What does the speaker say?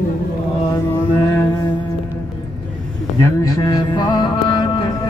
Muhammed. Gel şefaat.